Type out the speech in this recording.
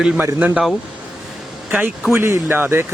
മരുന്നുണ്ടാവും. കൈക്കൂലിയില്ലാതെ.